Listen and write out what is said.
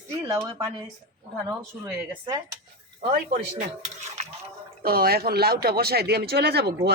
লাউয়ে পানি উঠানো শুরু হয়ে গেছে। ওই করিস না। তো এখন লাউটা বসাই দিয়ে আমি চলে যাবো।